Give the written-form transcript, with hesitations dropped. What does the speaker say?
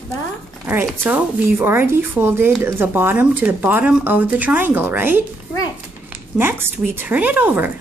All right, so we've already folded the bottom to the bottom of the triangle, right? Right. Next, we turn it over.